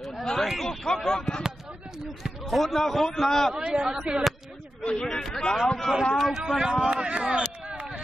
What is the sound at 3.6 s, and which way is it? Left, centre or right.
Speech, right.